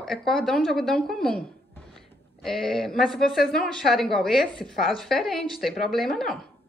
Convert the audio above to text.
É cordão de algodão comum. Mas se vocês não acharem igual esse, faz diferente, tem problema não.